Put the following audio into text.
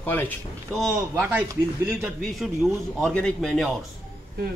College. So what I believe that we should use organic manures.